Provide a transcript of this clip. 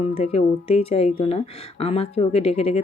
ঘুম থেকে উঠতেই চাইতো না, আমাকে ওকে ডেকে ডেকে।